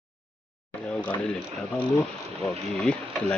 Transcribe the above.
यहाँ गाड़ी लेके आया था मैं, तो अभी।